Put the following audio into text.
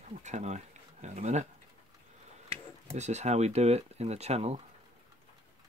Can I? Hang on a minute. This is how we do it in the channel.